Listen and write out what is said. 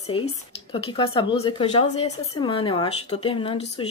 Vocês. Tô aqui com essa blusa que eu já usei essa semana, eu acho. Tô terminando de sujar.